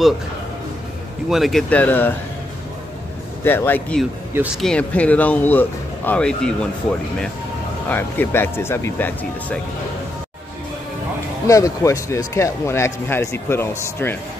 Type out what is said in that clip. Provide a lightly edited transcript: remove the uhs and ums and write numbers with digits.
Look, you want to get that, that like you, your skin painted on look. RAD 140, man. All right, get back to this. I'll be back to you in a second. Another question is, Cat 1 asked me, how does he put on strength?